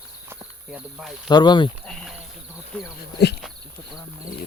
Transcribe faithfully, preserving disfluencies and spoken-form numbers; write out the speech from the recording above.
ভাই। ধরবো আমি। ধরতেই হবে ভাই, কিছু করার নাই।